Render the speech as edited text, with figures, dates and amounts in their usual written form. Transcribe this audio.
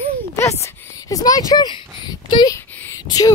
This is my turn. 3, 2.